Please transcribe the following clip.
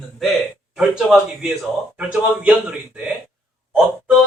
있는데 결정하기 위한 노력인데 어떤